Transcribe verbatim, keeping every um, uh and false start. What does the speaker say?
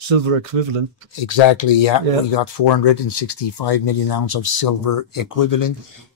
Silver equivalent. Exactly, yeah. Yeah. We got four hundred sixty-five million ounces of silver equivalent.